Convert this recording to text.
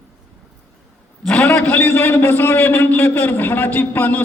झाडाखाली जाऊन बसावं म्हटलं तर झाडाची पानं.